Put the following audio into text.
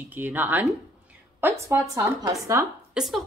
Hygiene an. Und zwar Zahnpasta. Ist noch